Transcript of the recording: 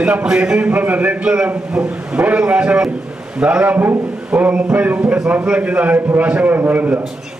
చిన్నప్పుడు ఏబీవీపీలో మేము రెగ్యులర్ గోడలు రాసేవాళ్ళు. దాదాపు ఒక 30 సంవత్సరాల కింద ఇప్పుడు రాసేవాళ్ళం గోడల మీద.